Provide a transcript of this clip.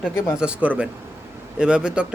ত্বকটাকে massage করবেন। এভাবে ত্বকটা।